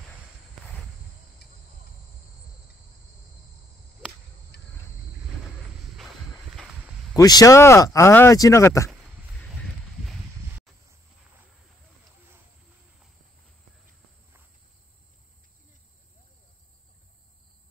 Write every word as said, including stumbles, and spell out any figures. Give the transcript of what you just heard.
Good shot! 아, 지나갔다.